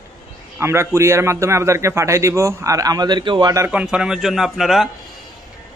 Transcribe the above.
আমরা কুরিয়ার মাধ্যমে আপনাদেরকে পাঠিয়ে দিব। আর আমাদেরকে অর্ডার কনফার্মের জন্য আপনারা